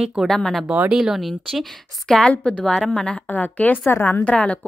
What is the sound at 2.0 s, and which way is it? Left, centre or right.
Speech, centre.